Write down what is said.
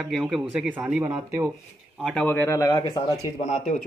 गेहूं के भूसे की सानी बनाते हो, आटा वगैरह लगा के सारा चीज़ बनाते हो।